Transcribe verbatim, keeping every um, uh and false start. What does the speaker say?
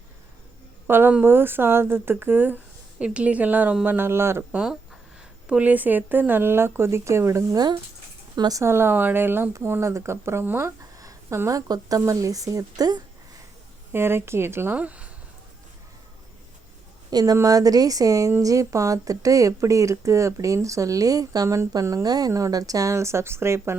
குழம்பு சாதத்துக்கு இட்லிக்கெல்லாம் ரொம்ப நல்லாயிருக்கும். புளி சேர்த்து நல்லா கொதிக்க விடுங்க. மசாலா வாடையெல்லாம் போனதுக்கப்புறமா நம்ம கொத்தமல்லி சேர்த்து இறக்கிடலாம். இந்த மாதிரி செஞ்சு பார்த்துட்டு எப்படி இருக்குது அப்படின்னு சொல்லி கமெண்ட் பண்ணுங்கள். என்னோடய சேனல் சப்ஸ்கிரைப் பண்ண.